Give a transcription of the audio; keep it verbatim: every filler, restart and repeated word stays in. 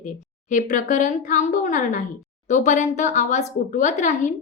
हे प्रकरण थांबवणार नाही तोपर्यंत आवाज उठवत राहीन.